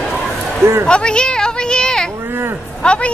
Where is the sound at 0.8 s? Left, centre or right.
Centre.